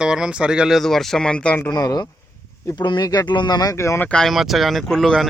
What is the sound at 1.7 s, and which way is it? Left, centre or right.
Speech, left.